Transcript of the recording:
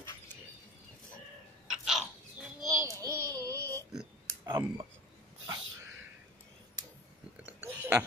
అమ్మ.